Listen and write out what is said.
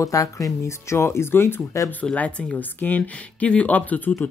Butter cream mixture is going to help to lighten your skin, give you up to 2 to